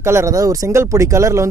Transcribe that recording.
Colour, அதாவது ஒரு செங்கல் பொடி கலரில் வந்து.